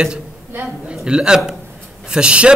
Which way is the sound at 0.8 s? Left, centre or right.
Centre.